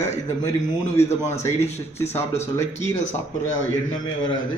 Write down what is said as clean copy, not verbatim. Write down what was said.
இந்த மாதிரி 3 விதமான சைடிஷ் வச்சு சாப்பிட சொல்ல கீரை சாப்பிட்ற எண்ணமே வராது.